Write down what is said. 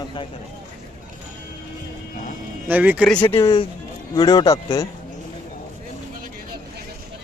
नाही, विक्रीसाठी व्हिडिओ टाकतोय.